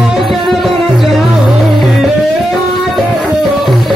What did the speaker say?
बन जाऊंगी रे।